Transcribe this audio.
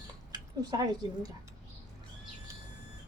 ลูกชายก็กินจ้ะ